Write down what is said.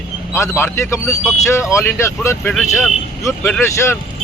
आज भारतीय कम्युनिस्ट पक्ष, All India Student Federation, Youth Federation.